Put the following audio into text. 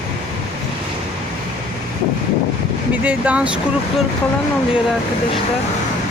Bir de dans grupları falan oluyor arkadaşlar.